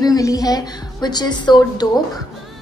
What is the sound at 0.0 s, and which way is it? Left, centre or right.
A woman's voice, centre.